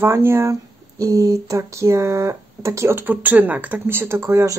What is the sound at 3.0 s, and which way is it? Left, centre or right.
A woman's voice, right.